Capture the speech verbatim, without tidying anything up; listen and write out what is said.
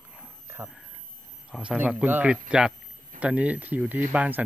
ครับ ขอสำหรับคุณกฤษจากตอนนี้ที่อยู่ที่บ้านสัน